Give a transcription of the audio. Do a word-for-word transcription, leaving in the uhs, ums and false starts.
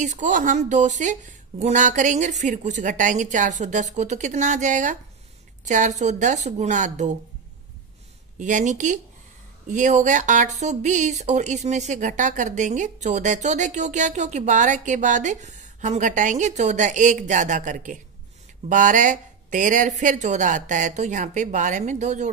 इसको हम दो से गुणा करेंगे फिर कुछ घटाएंगे चार सौ दस को, तो कितना आ जाएगा चार सौ दस गुणा दो, यानी कि ये हो गया आठ सौ बीस और इसमें से घटा कर देंगे चौदह। चौदह क्यों क्या, क्योंकि बारह के बाद हम घटाएंगे चौदह, एक ज्यादा करके बारह तेरह फिर चौदह आता है, तो यहाँ पे बारह में दो जोड़।